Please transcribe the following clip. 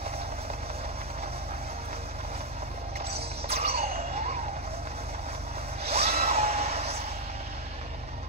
(no speech)